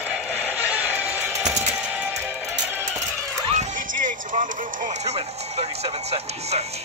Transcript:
ETA to rendezvous point. 2 minutes, 37 seconds, sir.